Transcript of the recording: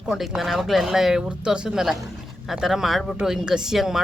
ಈಗ ನಾನು ಆವಾಗಲೇ ಎಲ್ಲ ಹುರ್ದು ತೋರಿಸಿದ್ನಲ್ಲ, ಆ ಥರ ಮಾಡಿಬಿಟ್ಟು ಹಿಂಗೆ ಗಸಿ ಹಂಗೆ.